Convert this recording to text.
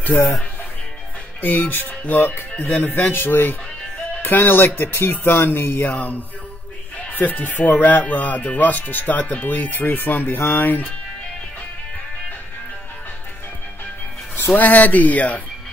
Aged look, and then eventually, kind of like the teeth on the 54 Ratrod, the rust will start to bleed through from behind. So I had the